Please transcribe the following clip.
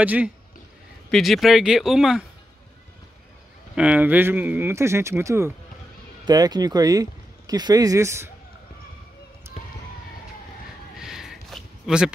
Pode pedir para erguer uma. Vejo muita gente, muito técnico aí, que fez isso. Você